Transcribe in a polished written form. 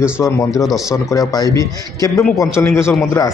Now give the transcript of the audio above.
ମନ୍ଦିର ଦର୍ଶନ କରିବାକୁ ପାଇବି, କେବେ ମୁଁ ପଞ୍ଚଲିଙ୍ଗେଶ୍ୱର ମନ୍ଦିର।